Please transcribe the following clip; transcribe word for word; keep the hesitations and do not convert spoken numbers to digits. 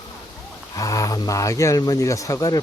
아, 마귀 할머니가 사과를.